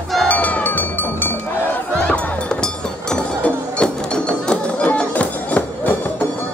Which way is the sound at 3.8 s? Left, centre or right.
Centre.